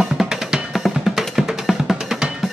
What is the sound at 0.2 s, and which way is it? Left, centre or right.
Drum, centre.